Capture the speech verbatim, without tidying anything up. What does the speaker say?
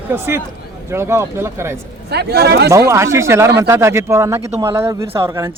विकसित जळगाव आपल्याला करायचं. भाऊ, आशिष शेलार म्हणतात अजित पवारांना की तुम्हाला जर वीर सावरकरांची.